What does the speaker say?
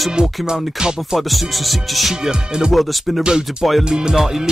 Walking around in carbon fibre suits and seek to shoot you in a world that's been eroded by Illuminati.